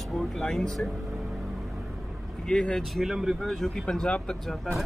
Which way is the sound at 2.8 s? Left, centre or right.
Centre.